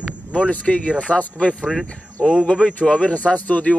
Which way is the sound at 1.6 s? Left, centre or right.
Right.